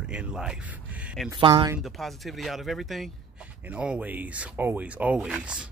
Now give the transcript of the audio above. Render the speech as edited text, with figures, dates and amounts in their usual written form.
In life and find the positivity out of everything, and always, always, always.